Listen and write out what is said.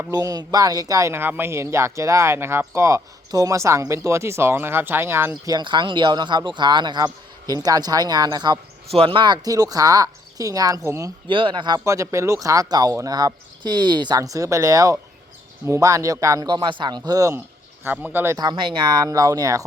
ลุงบ้านใกล้ๆนะครับมาเห็นอยากจะได้นะครับ ก็โทรมาสั่งเป็นตัวที่2นะครับใช้งานเพียงครั้งเดียวนะครับ ลูกค้านะครับ เห็นการใช้งานนะครับ ส่วนมากที่ลูกค้าที่งานผมเยอะนะครับ ก็จะเป็นลูกค้าเก่านะครับ ที่สั่งซื้อไปแล้ว หมู่บ้านเดียวกันก็มาสั่งเพิ่มครับ มันก็เลยทำให้งานเราเนี่ย